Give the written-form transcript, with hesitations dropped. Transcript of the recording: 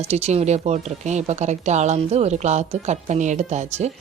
Stitching video போட்டிருக்கேன். இப்போ கரெக்டாக அளந்து ஒரு கிளாத்து கட் பண்ணி எடுத்தாச்சு.